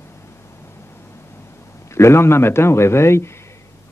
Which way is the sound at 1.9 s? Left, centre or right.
Left.